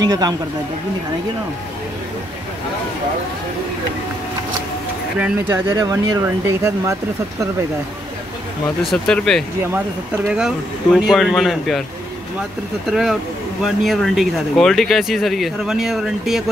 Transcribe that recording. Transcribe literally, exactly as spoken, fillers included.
का काम करता है, डस्टबिन दिखाने के ना। ब्रांड में चार्जर है, one year warranty के साथ, मात्र सत्तर रुपये का है। मात्र सत्तर रुपये? जी, मात्र सत्तर रुपये का। Two point one ampere, मात्र सत्तर रुपये का, one year warranty के साथ। क्वालिटी कैसी है सर ये? Sir one year warranty है।